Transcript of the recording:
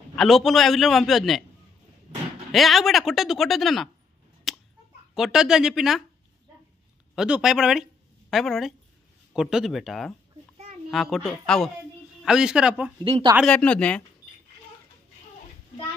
ఆ లోపల అవి పంపించొద్దునే. ఏ ఆగు బేటా, కొట్టొద్దు కొట్టొద్దు నాన్న, కొట్టొద్దు అని చెప్పినా. వద్దు, భయపడవాడి భయపడవాడి, కొట్టొద్దు బేటా. కొట్టు, ఆగో అవి తీసుకురా పో. దీనికి తాడు కట్టిన వద్దునే.